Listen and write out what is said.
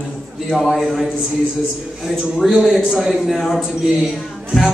the eye and eye diseases, and it's really exciting now to be